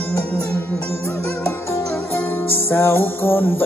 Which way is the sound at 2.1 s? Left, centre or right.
Left.